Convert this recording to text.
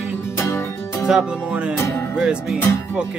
Top of the morning, where's me? Fucking.